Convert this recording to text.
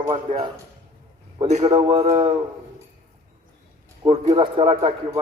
बांधल्या, पलीकडं वर कोर्टी रस्त्याला टाकी.